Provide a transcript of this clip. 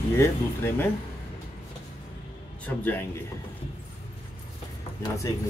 ये दूसरे में छप जाएंगे। यहाँ से एक।